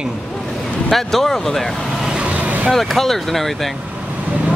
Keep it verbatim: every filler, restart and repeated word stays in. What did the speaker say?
That door over there. Look at the colors and everything.